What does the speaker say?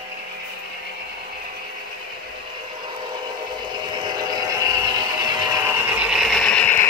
(no speech)